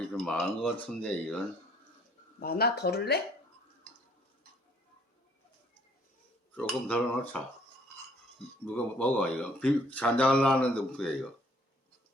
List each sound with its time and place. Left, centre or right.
0.3 s speech: centre
2.4 s speech: left
6.6 s speech: centre
8.6 s speech: centre